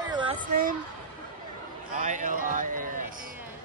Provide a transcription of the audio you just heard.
Your last name? Ilias.